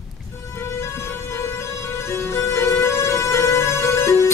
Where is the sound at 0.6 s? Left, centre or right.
Left.